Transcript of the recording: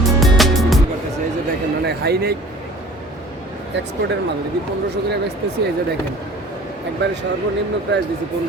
বিক্রি করতেছে। এই যে দেখেন, মানে হাইনেক এক্সপোর্টের মাল যদি 1500 করে বেচতেছি। এই যে দেখেন, একবারে সর্বনিম্ন প্রাইস দিচ্ছি।